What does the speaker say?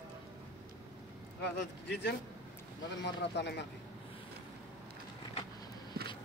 هذا ديزل، بعدين مرة ثانية ما في.